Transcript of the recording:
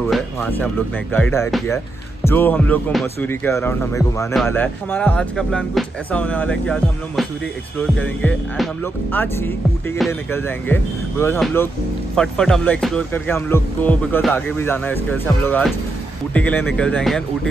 हुए वहाँ से हम लोग ने एक गाइड हायर किया है जो हम लोग को मसूरी के अराउंड हमें घुमाने वाला है। हमारा आज का प्लान कुछ ऐसा होने वाला है कि आज हम लोग मसूरी एक्सप्लोर करेंगे एंड हम लोग आज ही ऊटी के लिए निकल जाएंगे, because हम लोग फटफट हम लोग एक्सप्लोर करके हम लोग को because आगे भी जाना है, इसकी वजह से हम लोग आज ऊटी के लिए निकल जाएंगे। एंड ऊटी।